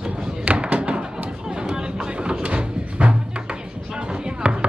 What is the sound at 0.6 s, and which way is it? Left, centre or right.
Thump, right.